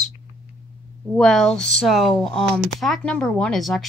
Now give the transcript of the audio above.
Well, so, fact number one is actually